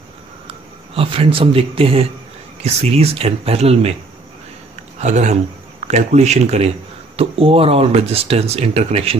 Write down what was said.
अब फ्रेंड्स हम देखते हैं कि series and parallel में अगर हम कैलकुलेशन करें तो overall resistance interconnection.